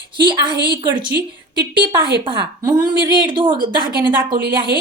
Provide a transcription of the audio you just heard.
ही आहे इकडची ती टीप आहे पहा, म्हणून मी रेड धाग्याने दाखवलेली आहे.